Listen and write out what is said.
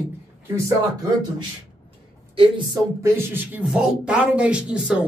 Que os celacantos, eles são peixes que voltaram da extinção.